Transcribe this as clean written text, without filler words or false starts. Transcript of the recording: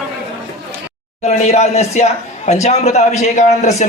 నీరాజనస్య పంచామృతాభిషేకానంతరస్య.